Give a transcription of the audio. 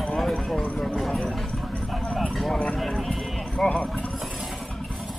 Paikoille valmiit. Kahdeksan.